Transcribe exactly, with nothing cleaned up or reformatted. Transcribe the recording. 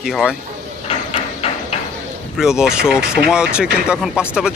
কি হয়। প্রিয় দর্শক, সময় হচ্ছে কিন্তু এখন পাঁচটা বেজে।